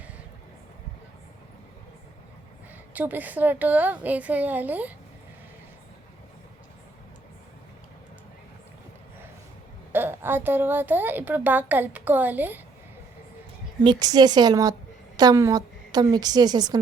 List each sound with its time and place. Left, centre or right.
2.9 s a woman's voice: centre
9.9 s a woman's voice: centre
13.8 s a woman's voice: centre